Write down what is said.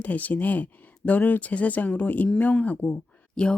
대신에 너를 제사장으로 임명하고.